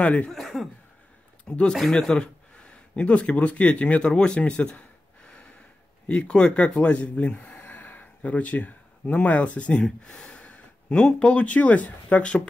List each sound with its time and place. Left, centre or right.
0.0 s speech: left
0.3 s speech: centre
1.5 s speech: left
1.8 s a man's voice: centre
2.6 s speech: left
6.0 s speech: left
9.8 s gasp: centre
11.1 s speech: left